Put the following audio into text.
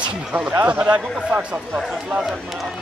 Ja, maar daar heb ik ook al vaak zat gehad. Zoals laatst had ik mijn